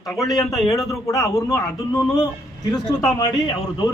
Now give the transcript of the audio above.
ತಗೊಳ್ಳಿ ಅಂತ ಹೇಳಿದ್ರು ಕೂಡ ಅವ್ರನ್ನು ಅದನ್ನೂ ತಿರಸ್ಕೃತ ಮಾಡಿ ಅವರು.